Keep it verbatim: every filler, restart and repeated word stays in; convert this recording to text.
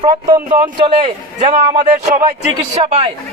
প্রত্যন্ত অঞ্চলে যেন আমাদের সবাই চিকিৎসা পায়।